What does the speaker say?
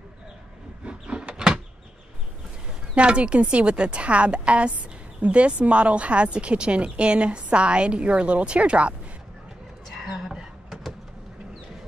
Now, as you can see with the Tab S, this model has the kitchen inside your little teardrop. Tab.